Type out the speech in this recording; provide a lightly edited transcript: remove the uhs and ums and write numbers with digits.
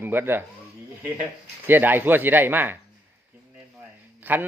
เบิดเด้อ เสียดายซั่วสิได้มา กินน้อยๆ คัน